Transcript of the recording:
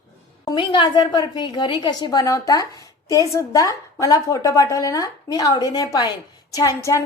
तुम्ही गाजर बर्फी घरी कशी बनवता ते सुद्धा मला फोटो पाठवले ना, मी आवडीने पाहीन. छान छान.